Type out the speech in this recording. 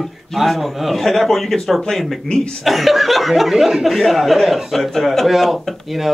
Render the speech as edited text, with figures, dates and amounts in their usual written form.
I don't know. At that point, you could start playing McNeese. McNeese. Yeah. Yes. But, well, you know.